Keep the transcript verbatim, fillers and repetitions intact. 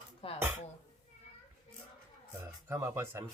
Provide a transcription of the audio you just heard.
ค่ะปู เอ่อคำว่าพระสัน